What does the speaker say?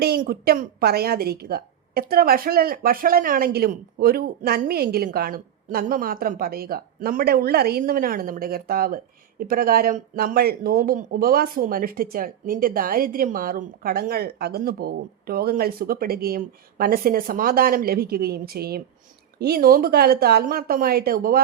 കുറ്റം പറയാതിരിക്കുക. എത്ര വഷളനാണെങ്കിലും ഒരു നന്മയെങ്കിലും കാണും. നന്മ മാത്രം പറയുക. നമ്മുടെ ഉള്ളറിയുന്നവനാണ് നമ്മുടെ കർത്താവ്. ഇപ്രകാരം നമ്മൾ നോമ്പും ഉപവാസവും അനുഷ്ഠിച്ചാൽ നിന്റെ ദാരിദ്ര്യം മാറും, കടങ്ങൾ അകന്നു പോവും, രോഗങ്ങൾ സുഖപ്പെടുകയും മനസ്സിന് സമാധാനം ലഭിക്കുകയും ചെയ്യും. ഈ നോമ്പ് കാലത്ത് ആത്മാർത്ഥമായിട്ട് ഉപവാസം.